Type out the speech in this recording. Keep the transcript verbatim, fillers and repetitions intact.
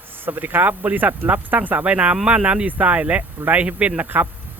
สวัสดีครับ บริษัทรับสร้างสระว่ายน้ำม่านน้ำดีไซน์และไรเฮเว่นนะครับ